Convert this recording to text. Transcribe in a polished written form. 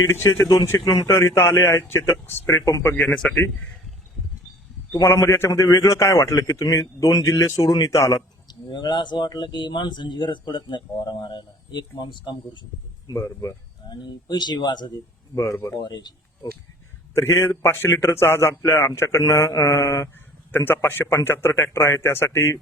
150 ते 200 किलोमीटर इथं आले आहेत चेतक स्प्रे पंप घेण्यासाठी. तुम्हाला म्हणजे याच्यामध्ये वेगळं काय वाटलं की तुम्ही दोन जिल्हे सोडून इथं आलात? वेगळं असं वाटलं की माणसांची गरज पडत नाही फवारा मारायला, एक माणूस काम करू शकतो. बर बर आणि पैसे वाचत आहेत बर बर फवाऱ्याचे. ओके. तर हे 500 लिटरचं आज आमच्याकडनं त्यांचा 575 ट्रॅक्टर आहे, त्यासाठी.